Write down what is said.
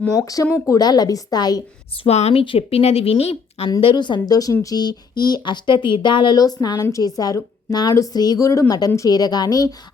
మోక్షము కూడా లభిస్తాయి. స్వామి చెప్పినది విని అందరూ సంతోషించి ఈ అష్టతీర్థాలలో స్నానం చేశారు. నాడు శ్రీగురుడు మఠం చేరగానే.